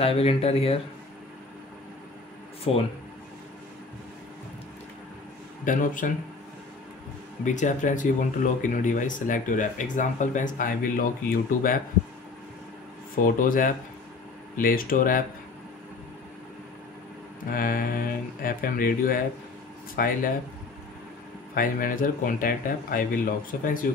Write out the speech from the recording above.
I will enter here phone. Done option. Which app friends you want to lock in your device, select your app. Example friends, I will lock YouTube app, Photos app, Play Store app, and FM radio app, file app, file manager, contact app. I will lock. So friends, you